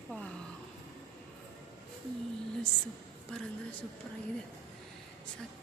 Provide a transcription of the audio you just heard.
Full super ಅಂದರೆ super ಆಗಿದೆ.